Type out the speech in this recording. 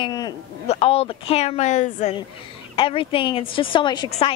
All the cameras and everything. It's just so much excitement.